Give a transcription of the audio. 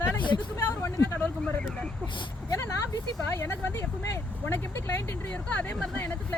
எதுக்குமே அவர் ஒண்ணுமே கடவுள் கும்பிடுறது இல்லை. ஏன்னா நான் பிஸிப்பா. எனக்கு வந்து எப்பவுமே உனக்கு எப்படி கிளைண்ட் இன்டர்வியூ இருக்கோ அதே மாதிரி தான் எனக்கு.